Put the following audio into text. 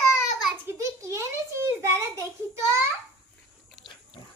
আজকে তুই কি এনেছিস? দাঁড়া দেখি তো।